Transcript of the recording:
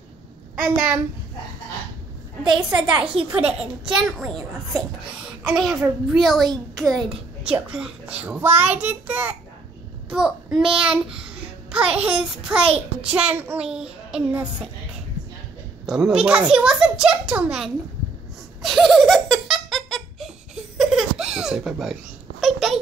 And then they said that he put it in gently in the sink. And I have a really good joke for that. Oh. Why did the man put his plate gently in the sink? I don't know why. Because he was a gentleman. Let's say bye-bye. Bye-bye.